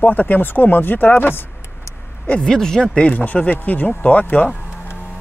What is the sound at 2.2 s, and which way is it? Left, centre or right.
Speech, left.